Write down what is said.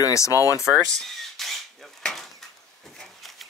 Doing a small one first? Yep.